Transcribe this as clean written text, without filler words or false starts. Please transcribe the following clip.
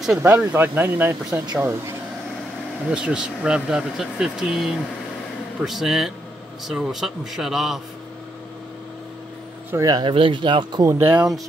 So the battery's like 99% charged. And this just revved up. It's at 15%. So something shut off. So yeah, everything's now cooling down.